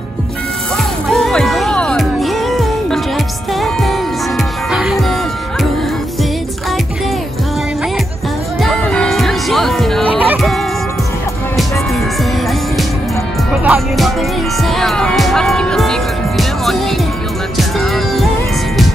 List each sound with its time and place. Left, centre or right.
1.1 s music: centre
8.6 s music: centre
13.7 s speech: centre
14.6 s music: centre